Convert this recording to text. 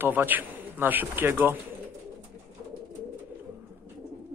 Na szybkiego.